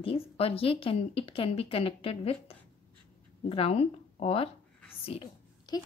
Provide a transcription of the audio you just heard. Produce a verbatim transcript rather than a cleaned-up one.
और ये can it can be connected with ground और जीरो। ठीक।